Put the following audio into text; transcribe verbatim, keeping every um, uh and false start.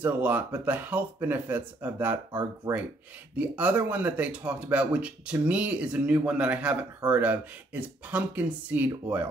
A lot, but the health benefits of that are great. The other one that they talked about, which to me is a new one that I haven't heard of, is pumpkin seed oil.